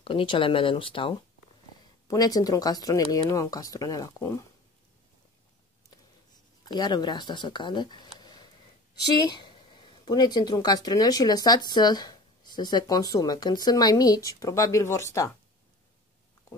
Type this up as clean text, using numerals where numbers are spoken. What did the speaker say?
Că nici ale mele nu stau. Puneți într-un castronel, eu nu am castronel acum. Iară vrea asta să cadă. Și puneți într-un castronel și lăsați să se consume. Când sunt mai mici, probabil vor sta. Cum